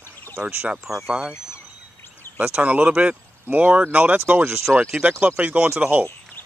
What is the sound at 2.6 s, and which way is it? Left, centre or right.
Speech, right.